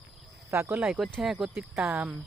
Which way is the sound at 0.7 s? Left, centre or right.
Centre.